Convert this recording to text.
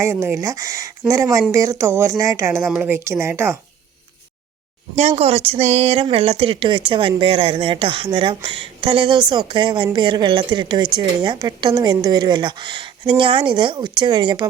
ഒന്നുമില്ല. അന്നേരം വൻപയർ തോരനായിട്ടാണ് നമ്മൾ വെക്കുന്നത് കേട്ടോ. ഞാൻ കുറച്ച് നേരം വെള്ളത്തിലിട്ട് വെച്ച വൻപയറായിരുന്നു കേട്ടോ. അന്നേരം തലേദിവസമൊക്കെ വൻപയർ വെള്ളത്തിലിട്ട് വെച്ച് കഴിഞ്ഞാൽ പെട്ടെന്ന് വെന്ത് വരുമല്ലോ. അന്നേരം ഞാനിത് ഉച്ച കഴിഞ്ഞപ്പം.